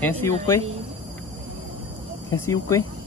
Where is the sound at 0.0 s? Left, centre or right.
Centre.